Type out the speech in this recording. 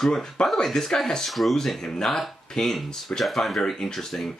By the way, this guy has screws in him, not pins, which I find very interesting.